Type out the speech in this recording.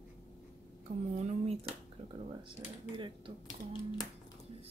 Como un humito. Creo que lo voy a hacer directo con.